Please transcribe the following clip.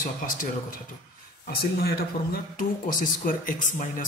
চোৱা, ফাৰ্ষ্ট ইয়াৰৰ কথাটো আছিল নহয় এটা formula, two cos square x minus।